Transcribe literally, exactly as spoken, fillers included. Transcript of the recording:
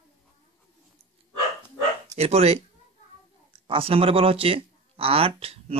এরপরে পাঁচ নম্বরে বলা হচ্ছে আট।